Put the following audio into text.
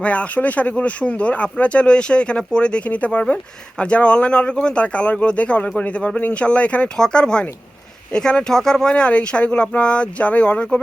ভাই আসলে শাড়িগুলো সুন্দর, আপনারা চাইলেও এসে এখানে পরে দেখে নিতে পারবেন। আর যারা অনলাইনে অর্ডার করবেন তারা কালারগুলো দেখে অর্ডার করে নিতে পারবেন ইনশাল্লাহ। এখানে ঠকার ভয় নেই, এখানে ঠকার ভয় নেই। আর এই শাড়িগুলো আপনারা যারাই অর্ডার করবেন।